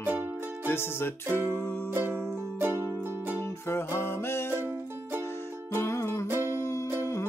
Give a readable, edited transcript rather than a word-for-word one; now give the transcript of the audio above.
This is a tune for humming.